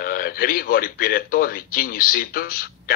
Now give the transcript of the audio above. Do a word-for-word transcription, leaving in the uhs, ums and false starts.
γρήγορη πυρετώδη κίνησή τους.